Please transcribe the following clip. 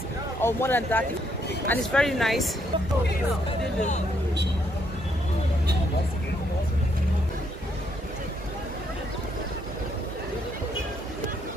Or more than that, and it's very nice.